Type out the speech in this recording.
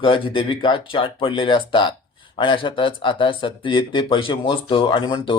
पंकज, देविका चाट पडलेले असतात आणि अशातच आता सत्यजित ते पैसे मोजतो आणि म्हणतो.